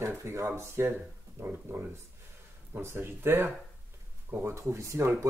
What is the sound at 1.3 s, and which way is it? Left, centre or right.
Speech, right.